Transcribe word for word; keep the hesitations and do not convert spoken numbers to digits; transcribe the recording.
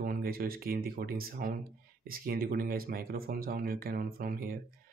On guys your screen recording sound, screen recording guys microphone sound you can on from here.